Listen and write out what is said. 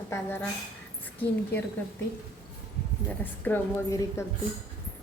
आता जरा skin care करते, जरा स्क्रब वगैरे करते.